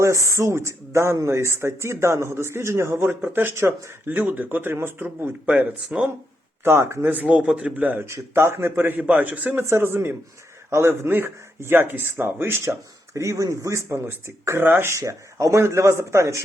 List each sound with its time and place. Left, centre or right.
0.0 s speech: right
5.5 s speech: centre
6.7 s speech: right
7.1 s speech: centre
8.0 s speech: right
9.6 s speech: right
14.9 s speech: right